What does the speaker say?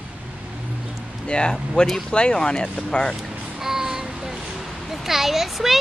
Yeah. What do you play on at the park? The tiger swing.